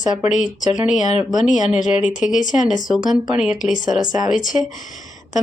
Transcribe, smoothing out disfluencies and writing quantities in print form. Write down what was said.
આપણી ચટણી બની અને રેડી થઈ ગઈ છે અને સુગંધ પણ એટલી સરસ આવે છે.